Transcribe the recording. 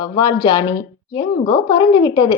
வவ்வால் ஜானி எங்கோ பறந்து விட்டது.